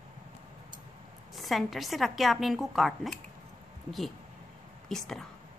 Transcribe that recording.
Centre से रख के आपने इनको काटना है, ये इस तरह।